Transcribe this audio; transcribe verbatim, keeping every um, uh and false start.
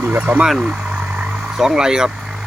นี่ก็ประมาณ สองไร่ครับ